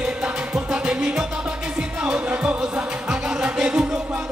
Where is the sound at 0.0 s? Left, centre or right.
Right.